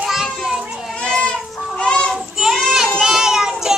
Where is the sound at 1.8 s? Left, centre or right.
Left.